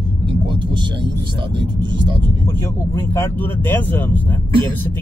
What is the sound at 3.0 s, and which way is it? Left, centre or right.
Speech, centre.